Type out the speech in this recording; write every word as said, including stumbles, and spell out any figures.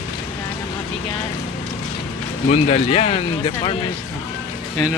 Wala na mga bigas. Bundalian Department. And